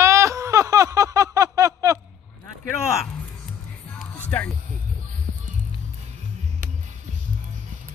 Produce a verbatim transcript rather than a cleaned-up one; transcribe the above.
Knock it off. You're starting.